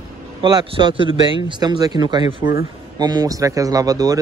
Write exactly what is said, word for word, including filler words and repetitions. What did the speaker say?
Olá pessoal, tudo bem? Estamos aqui no Carrefour. Vamos mostrar aqui as lavadoras.